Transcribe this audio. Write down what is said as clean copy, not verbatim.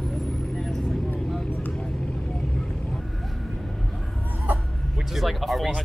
Which is like a 400.